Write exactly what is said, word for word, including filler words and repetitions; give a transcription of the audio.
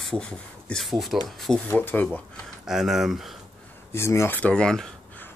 Fourth of, it's fourth, fourth of October, and um, this is me after a run.